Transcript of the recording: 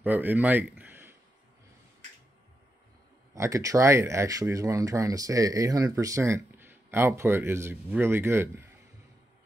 But it might, I could try it actually is what I'm trying to say. 800% output is really good.